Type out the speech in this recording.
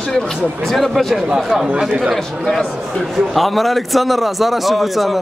مزيانه باش عمرها لك تان الراس، راه شوفوا تان.